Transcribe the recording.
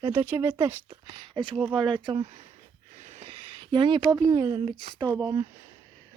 Do ciebie też te słowa lecą. Ja nie powinienem być z tobą.